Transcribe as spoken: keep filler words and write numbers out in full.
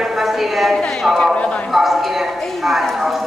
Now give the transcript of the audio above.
Ryhmä Silén, Salo, Kaskinen, Mäenhaus.